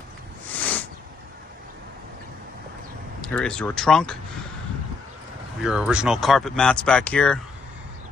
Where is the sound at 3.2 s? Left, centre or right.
Centre.